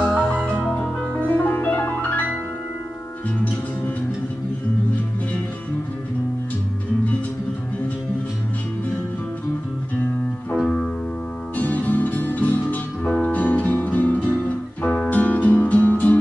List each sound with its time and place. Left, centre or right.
0.1 s music: left
0.7 s music: centre
1.2 s music: left
11.5 s music: left